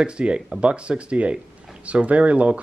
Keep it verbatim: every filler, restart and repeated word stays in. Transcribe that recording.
sixty-eight, a buck sixty-eight. So very low.